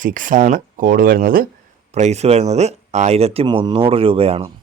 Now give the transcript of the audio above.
6 ആണ് കോഡ് വരുന്നത്. പ്രൈസ് വരുന്നത് 1300 രൂപയാണ്.